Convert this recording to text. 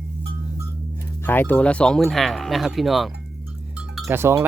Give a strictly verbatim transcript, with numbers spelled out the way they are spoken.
ขายตัวละสองหมื่นห้านะครับพี่น้อง กับสอง